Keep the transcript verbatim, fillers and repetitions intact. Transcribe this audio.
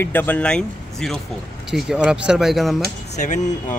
Eight double nine zero four. ठीक है, और अफसर भाई का नंबर? सेवन।